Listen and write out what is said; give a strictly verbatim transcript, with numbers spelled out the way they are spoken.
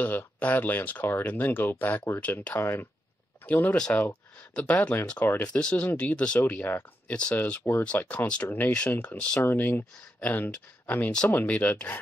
The Badlands card and then go backwards in time, you'll notice how the Badlands card, if this is indeed the Zodiac, it says words like consternation, concerning, and I mean, someone made a